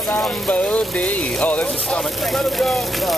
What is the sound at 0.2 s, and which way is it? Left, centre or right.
Music, left.